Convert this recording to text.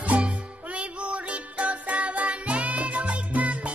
Con mi burrito sabanero voy camino.